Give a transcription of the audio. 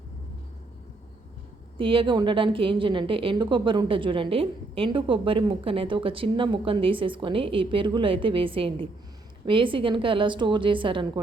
తీయగా ఉండడానికి ఏం చేయండి అంటే ఎండు కొబ్బరి ఉంటుంది చూడండి, ఎండు కొబ్బరి ముక్కనైతే ఒక చిన్న ముక్కను తీసేసుకొని ఈ పెరుగులో అయితే వేసేయండి. వేసి కనుక అలా స్టోర్ చేశారనుకోండి.